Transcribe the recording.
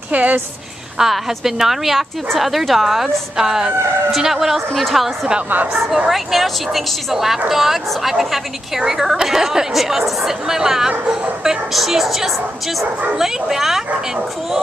Kiss, has been non-reactive to other dogs. Jeanette, what else can you tell us about Mops? Well, right now she thinks she's a lap dog, so I've been having to carry her around, and she wants to sit in my lap. But she's just laid back and cool.